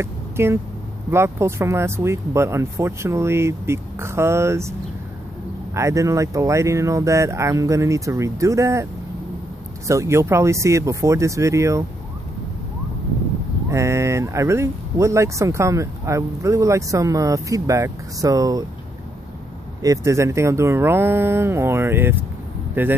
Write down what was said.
Second blog post from last week, but unfortunately, because I didn't like the lighting and all that, I'm gonna need to redo that. So you'll probably see it before this video. And I really would like some comment. I really would like some feedback. So if there's anything I'm doing wrong, or if there's